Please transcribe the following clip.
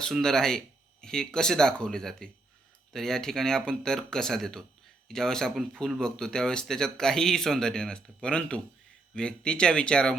सुंदर आहे हे कसे दाखवले जाते? तर या ठिकाणी आपण तर्क कसा देतो? ज्यावेळेस आपण फूल बघतो, त्यावेळेस त्याच्यात काहीही सौंदर्य नसतं, परंतु व्यक्तीच्या विचारामुळे.